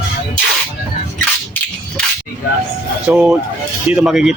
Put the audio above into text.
So, dito makikita.